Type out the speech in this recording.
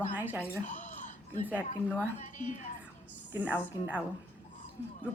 บ่หายใจเลย กินแซ่บกินนัว กินเอากินเอา